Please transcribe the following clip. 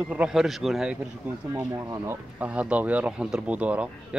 نروحو رشقون، هاي رشقون ثم مورانا راها ضاويه، نروحو نضربو دوره.